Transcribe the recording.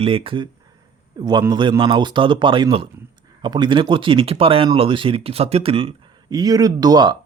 വന്നത് എന്നാണ് ആ ഉസ്താദ് പറയുന്നത്. അപ്പോൾ ഇതിനെക്കുറിച്ച് എനിക്ക് പറയാനുള്ളത്, ശരിക്കും സത്യത്തിൽ ഈ ഒരു ദുആ